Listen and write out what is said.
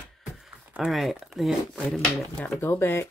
All right, then wait a minute. We got to go back.